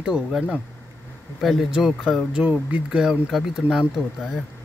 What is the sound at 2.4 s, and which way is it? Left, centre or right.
Speech, centre.